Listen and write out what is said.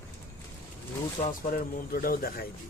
Glue ট্রান্সফারের মন্ত্রটাও দেখাই দিই।